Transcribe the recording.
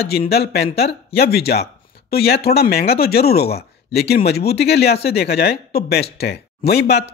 Jindal, panther या विजाग। तो यह थोड़ा महंगा तो जरूर होगा, लेकिन मजबूती के लिहाज से देखा जाए तो बेस्ट है। वहीं बात।